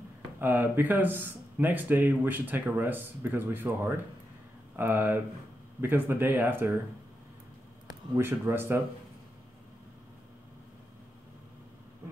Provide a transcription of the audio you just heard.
Because next day we should take a rest because we feel hard. Because the day after we should rest up.